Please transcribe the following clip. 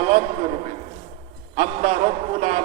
করবেন। আল্লাহ রব্বুল।